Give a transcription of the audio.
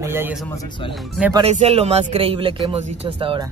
Ella y es homosexual. Me parece lo más creíble que hemos dicho hasta ahora.